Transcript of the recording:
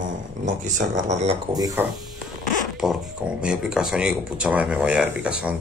No quise agarrar la cobija porque como me dio picazón, yo digo, pucha madre, me voy a dar picazón.